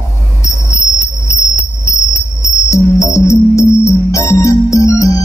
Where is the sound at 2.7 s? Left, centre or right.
Left.